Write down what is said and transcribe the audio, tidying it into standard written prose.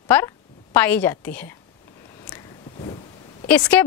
पर पाई जाती है। इसके।